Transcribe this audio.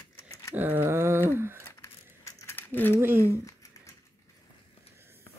À.